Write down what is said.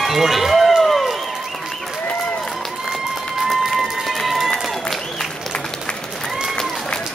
40.